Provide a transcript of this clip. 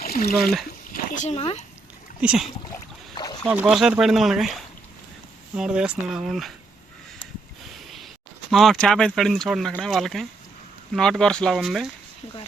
ఇదిగోండి. తీసే. సో గొరస అయితే పడింది మనకి. మూడు తీస్తున్నాడు అవును. మా చేప అయితే పడింది చూడండి అక్కడ. వాళ్ళకి నాటు గొరసలా ఉంది.